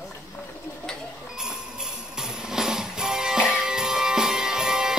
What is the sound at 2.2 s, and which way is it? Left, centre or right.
Music, centre.